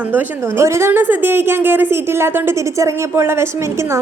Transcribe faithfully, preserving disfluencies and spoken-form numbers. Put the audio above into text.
സന്തോഷം തോന്നി. ഒരു തവണ സദ്യ കഴിക്കാൻ കയറി സീറ്റില്ലാത്തതുകൊണ്ട് തിരിച്ചിറങ്ങിയപ്പോൾ ഉള്ള വിഷമം എനിക്ക്.